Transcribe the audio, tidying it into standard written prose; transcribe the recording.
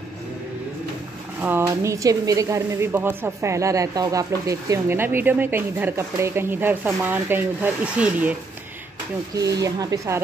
और नीचे भी मेरे घर में भी बहुत सब फैला रहता होगा, आप लोग देखते होंगे ना वीडियो में, कहीं इधर कपड़े, कहीं इधर सामान, कहीं उधर, इसीलिए क्योंकि यहाँ पे सारा।